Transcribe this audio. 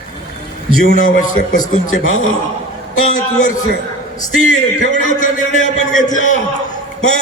जीवनावश्यक वस्तूंचे भाव 5 वर्ष स्थिर ठेवण्याचा निर्णय आपण घेतला.